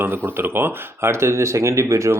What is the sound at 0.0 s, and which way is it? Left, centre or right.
Speech, right.